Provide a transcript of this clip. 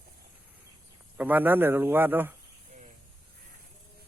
ประมาณนั้นเนี่ยลุงวาดเนาะ